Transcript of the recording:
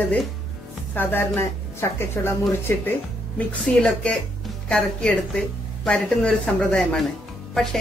അത് സാധാരണ ചക്കച്ചുള മുറിച്ചിട്ട് മിക്സിയിലൊക്കെ കറക്കിയെടുത്ത് വരട്ടുന്ന ഒരു സമ്പ്രദായമാണ്. പക്ഷെ